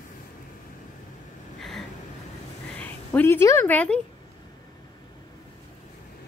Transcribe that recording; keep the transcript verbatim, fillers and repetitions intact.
What are you doing, Bradley?